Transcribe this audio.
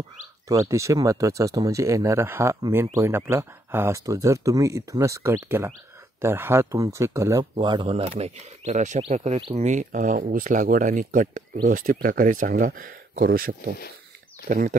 तो अतिशय महत्त्वाचा असतो. म्हणजे येणारा हा मेन पॉईंट आपला हा असतो. जर तुम्ही इथूनच कट केला तर हा तुमचे कलम वाढ होणार नाही. तर अशा प्रकारे तुम्ही ऊस लागवड आणि कट व्यवस्थित प्रकारे चांगला करू शकतो. तर मित्र.